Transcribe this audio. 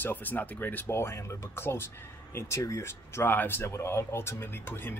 Himself is not the greatest ball handler, but close interior drives that would ultimately put him